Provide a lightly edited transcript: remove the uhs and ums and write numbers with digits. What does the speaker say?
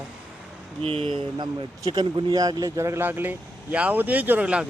ಈ ನಮ್ಮ ಚಿಕನ್ ಗುನಿಯಾ ಆಗಲಿ, ಜ್ವರಗಳಾಗಲಿ, ಯಾವುದೇ ಜ್ವರಗಳಾಗಲಿ.